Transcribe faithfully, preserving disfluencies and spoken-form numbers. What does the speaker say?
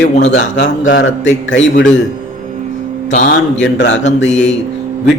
உனது அகங்காரத்தை கைவிடு. தான் என்ற அகந்தையை.